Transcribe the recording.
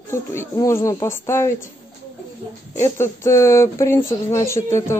Тут можно поставить. Этот принцип, значит, этого.